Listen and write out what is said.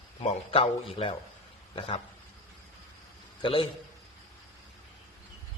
หม่องเก่าอีกแล้วนะครับ ก็เลย